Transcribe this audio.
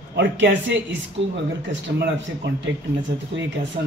और कैसे इसको अगर कस्टमर आपसे कांटेक्ट करना चाहते, कोई एक ऐसा